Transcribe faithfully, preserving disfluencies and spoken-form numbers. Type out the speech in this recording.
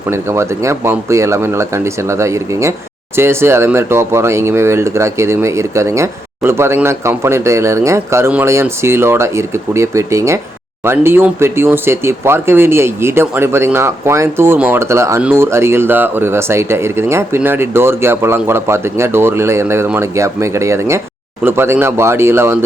பண்ணியிருக்கேன் பார்த்துக்குங்க. பம்பு எல்லாமே நல்ல கண்டிஷனில் தான் இருக்குங்க. சேஸு அதேமாதிரி டோப்பரம் எங்கேயுமே வெல்டு கிராக் எதுவுமே இருக்காதுங்க. உங்களுக்கு பார்த்தீங்கன்னா கம்பெனி ட்ரெய்லருங்க. கருமலையன் சீலோட இருக்கக்கூடிய பெட்டிங்க. வண்டியும் பெட்டியும் சேர்த்து பார்க்க வேண்டிய இடம் அப்படின்னு பார்த்தீங்கன்னா கோயம்புத்தூர் மாவட்டத்தில் அன்னூர் அருகில் தான் ஒரு விவசாயிட்ட இருக்குதுங்க. பின்னாடி டோர் கேப்பெல்லாம் கூட பார்த்துக்குங்க. டோர்ல எந்த விதமான கேப்புமே கிடையாதுங்க. உங்களுக்கு பார்த்தீங்கன்னா பாடியெல்லாம் வந்து.